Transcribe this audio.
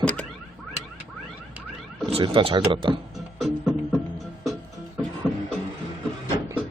그렇죠. 일단 잘 들었다.